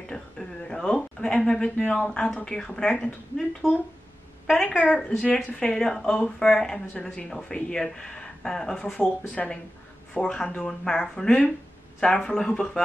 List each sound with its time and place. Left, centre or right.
0.1 s a sound: centre
2.1 s speech: centre
4.6 s speech: left
5.7 s speech: centre
9.0 s speech: left
10.1 s speech: centre